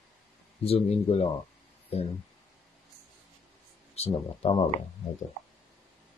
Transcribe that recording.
Zoom in ko lang. Ayan. Saan na ba? Tama ba? Ito.